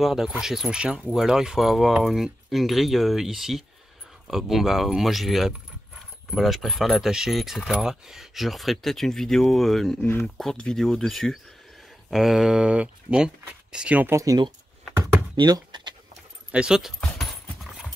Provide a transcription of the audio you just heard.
D'accrocher son chien, ou alors il faut avoir une grille ici. Bon bah moi je vais, voilà, je préfère l'attacher, etc. Je referai peut-être une vidéo, une courte vidéo dessus. Bon, qu'est-ce qu'il en pense, Nino? Nino? Allez, saute.